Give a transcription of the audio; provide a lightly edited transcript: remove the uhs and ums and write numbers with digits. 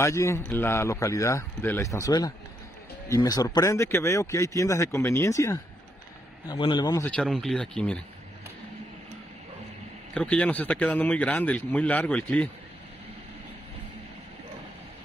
Valle, en la localidad de La Estanzuela. Y me sorprende que veo que hay tiendas de conveniencia. Ah, bueno, le vamos a echar un clip aquí, miren. Creo que ya nos está quedando muy grande, muy largo el clip.